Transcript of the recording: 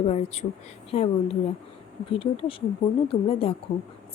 পারছো। হ্যাঁ বন্ধুরা, ভিডিওটা সম্পূর্ণ তোমরা দেখো।